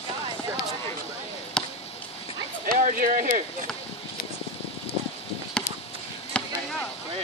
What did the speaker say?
Hey, RJ, right here.